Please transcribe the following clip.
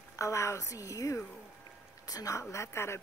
Allows you to not let that